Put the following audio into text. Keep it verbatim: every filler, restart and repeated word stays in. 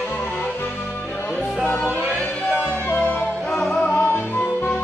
Te ha besado en la boca.